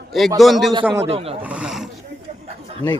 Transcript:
एक दोन दिवसामध्ये. नाही.